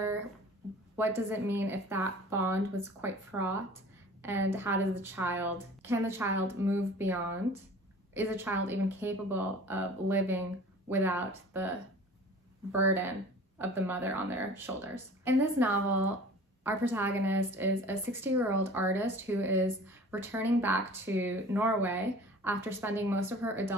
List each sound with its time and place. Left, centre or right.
0.9 s a woman's voice: centre
13.6 s a woman's voice: centre